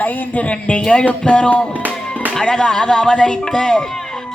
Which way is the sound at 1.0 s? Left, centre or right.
Left.